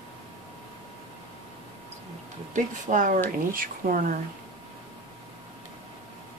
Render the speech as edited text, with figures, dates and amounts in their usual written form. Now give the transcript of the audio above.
So put a big flower in each corner.